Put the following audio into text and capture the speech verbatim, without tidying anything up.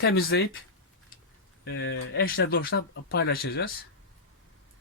Temizleyip e, eşle dostla paylaşacağız.